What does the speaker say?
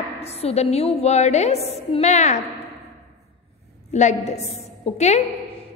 So the new word is map. Like this. Okay.